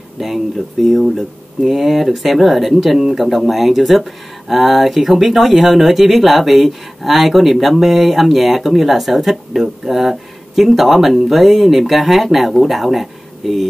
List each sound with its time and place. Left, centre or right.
0.2 s speech: centre